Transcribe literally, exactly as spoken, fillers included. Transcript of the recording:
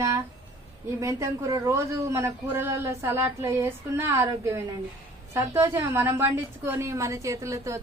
ఈ మెంతం కూర రోజు మన కూరలలో సలాడ్లో వేసుకున్న ఆరోగ్యమేనండి, సంతోషమే. మనం పండించుకొని మన చేతులతో.